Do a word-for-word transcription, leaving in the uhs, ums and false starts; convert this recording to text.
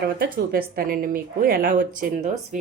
తర్వాత చూపిస్తానండి మీకు ఎలా వచ్చిందో స్వీట్.